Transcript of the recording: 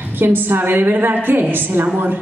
¿Quién sabe de verdad qué es el amor?